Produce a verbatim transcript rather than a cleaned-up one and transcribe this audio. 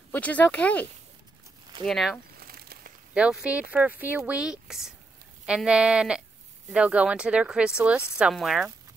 Which is okay, you know. They'll feed for a few weeks, and then they'll go into their chrysalis somewhere.